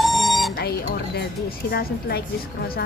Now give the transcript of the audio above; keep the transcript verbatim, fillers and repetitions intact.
And I ordered this. He doesn't like this croissant.